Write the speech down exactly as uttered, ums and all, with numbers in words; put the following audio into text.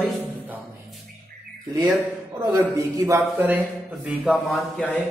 सहिष्णुता में। क्लियर। और अगर बी की बात करें तो बी का मान क्या है?